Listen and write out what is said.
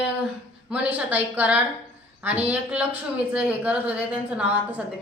मनीषाताई कराड आणि एक लक्ष्मीचं हे करत होते, त्यांचं नाव आता सध्या.